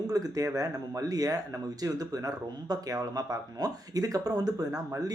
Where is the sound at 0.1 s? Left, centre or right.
Right.